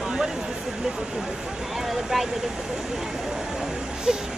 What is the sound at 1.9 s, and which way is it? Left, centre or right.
Speech, centre.